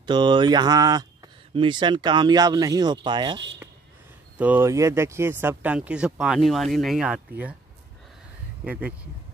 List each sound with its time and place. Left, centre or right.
0.0 s speech: centre
4.4 s speech: centre
8.6 s speech: centre